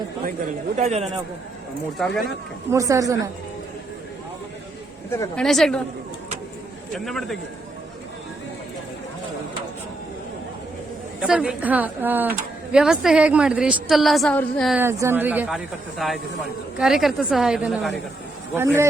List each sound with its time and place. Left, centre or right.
0.8 s a man's voice: right
2.6 s speech: centre
5.1 s speech: centre
6.9 s speech: centre
11.2 s speech: centre
14.8 s speech: centre
18.5 s speech: centre